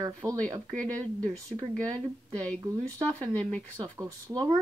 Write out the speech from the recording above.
They're fully upgraded. They're super good. They glue stuff and they make stuff go slower.